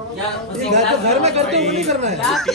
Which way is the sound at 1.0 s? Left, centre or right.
Centre.